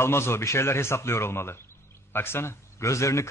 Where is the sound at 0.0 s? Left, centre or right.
Left.